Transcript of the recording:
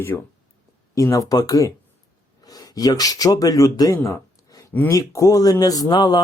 І навпаки, якщо би людина ніколи не знала.